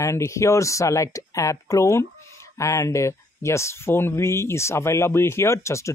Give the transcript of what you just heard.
And here select app clone, and yes, PhoneView is available here. Just to